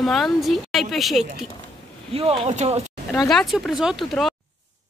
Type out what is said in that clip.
Manzi e i pescetti. Ragazzi, ho preso 8 trote.